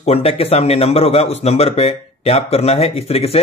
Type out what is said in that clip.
Contact के सामने number होगा, उस नंबर पे टैप करना है इस तरीके से।